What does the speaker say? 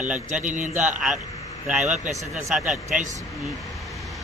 લક્ઝરીની અંદર આ driver passenger સાથે 28.